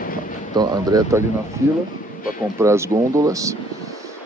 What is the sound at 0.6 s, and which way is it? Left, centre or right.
Speech, centre.